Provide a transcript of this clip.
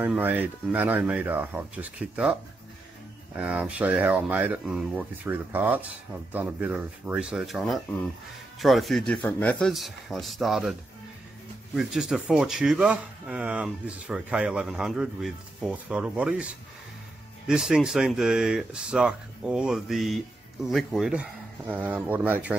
Homemade manometer I've just kicked up. Show you how I made it and walk you through the parts. I've done a bit of research on it and tried a few different methods. I started with just a 4-tuber. This is for a K1100 with 4 throttle bodies. This thing seemed to suck all of the liquid, automatic